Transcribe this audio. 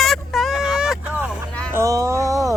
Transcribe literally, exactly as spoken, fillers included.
โอ้